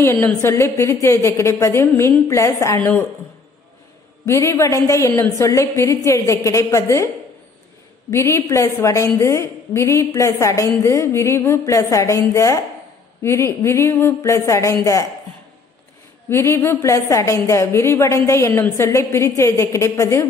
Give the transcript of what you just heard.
என்னும் சொல்லை பிரித்து எழுத கிடைப்பது மின் பிளஸ் அணு. விரிவடைந்த என்னும் சொல்லை பிரித்து எழுத கிடைப்பது விரி பிளஸ் வடைந்து, விரி பிளஸ் அடைந்து, விரிவு பிளஸ் அடைந்த, விரிவு பிளஸ் அடைந்த, விரிவு பிளஸ் அடைந்த. விரிவடைந்த என்னும் சொல்லை பிரித்து எழுத கிடைப்பது.